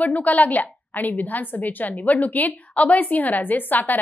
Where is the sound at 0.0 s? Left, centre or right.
Left.